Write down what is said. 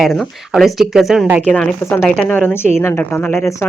അവൾ സ്റ്റിക്കേഴ്സ് ഉണ്ടാക്കിയതാണ്. ഇപ്പോൾ സ്വന്തമായിട്ട് തന്നെ ഓരോന്നും ചെയ്യുന്നുണ്ട് കേട്ടോ. നല്ല രസമാണ്.